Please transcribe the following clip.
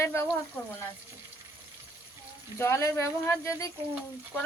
ব্যবহার করবো না আজকে। জলের ব্যবহার যদি।